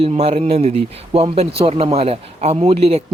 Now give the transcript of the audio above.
മരണനിധി, വമ്പൻ സ്വർണമാല, അമൂല്യ.